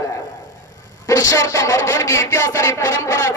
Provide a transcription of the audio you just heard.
पुरुषोत्तम वर्धन की इतिहास आणि परंपरा.